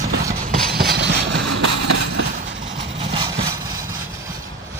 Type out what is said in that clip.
(no speech)